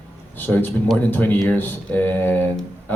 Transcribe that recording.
So it's been more than 20 years, and I